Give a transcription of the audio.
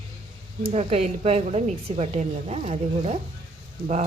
ఇందాక ఎల్లిపాయ కూడా మిక్సీ పట్టాను కదా, అది కూడా బాగా.